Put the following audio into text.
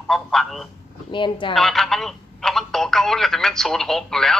ความฝัน แม่นจ้ะ แต่ว่าถ้ามันตัวเก่ามันก็สิแม่น 06 แล้ว